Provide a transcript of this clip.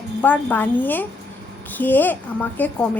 একবার বানিয়ে খেয়ে আমাকে কমেন্ট।